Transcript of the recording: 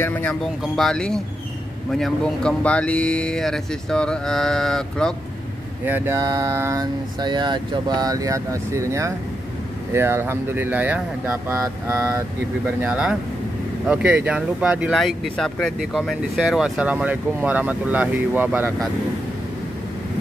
Menyambung kembali resistor clock ya, dan saya coba lihat hasilnya ya. Alhamdulillah ya, dapat TV bernyala. Oke, jangan lupa di like, di subscribe, di komen, di share. Wassalamualaikum warahmatullahi wabarakatuh.